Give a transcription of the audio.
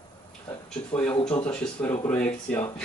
Tak. Czy twoja ucząca się sferoprojekcja